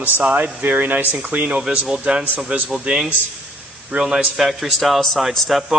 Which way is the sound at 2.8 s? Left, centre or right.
Centre.